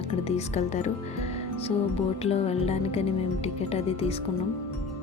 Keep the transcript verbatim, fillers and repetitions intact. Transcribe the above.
అక్కడ తీసుకెళ్తారు. సో బోట్లో వెళ్ళడానికని మేము టికెట్ అది తీసుకున్నాం.